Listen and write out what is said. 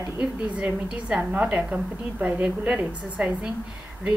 If these remedies are not accompanied by regular exercising,